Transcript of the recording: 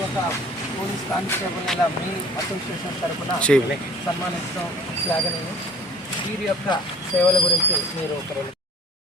ఒక police constable ఇలా మీ association తరఫున సన్మానించడం శ్లాఘనీయం. వీరి యొక్క సేవల గురించి మీరు ఒక రెండు.